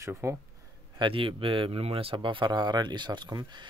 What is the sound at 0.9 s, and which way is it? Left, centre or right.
A man's voice, right.